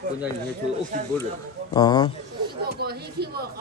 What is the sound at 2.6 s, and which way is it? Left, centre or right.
Speech, right.